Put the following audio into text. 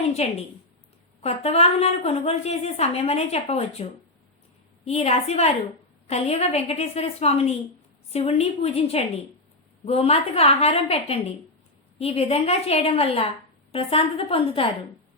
వహించండి. కొత్త వాహనాలు కొనుగోలు చేసే సమయమనే చెప్పవచ్చు. ఈ రాశివారు కలియుగ వెంకటేశ్వర స్వామిని, శివుణ్ణి పూజించండి. గోమాతకు ఆహారం పెట్టండి. ఈ విధంగా చేయడం వల్ల ప్రశాంతత పొందుతారు.